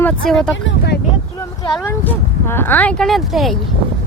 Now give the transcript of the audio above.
છે હો તક. 2 કિલોમીટર હાલવાનું છે. હા, આ કણે જ તે.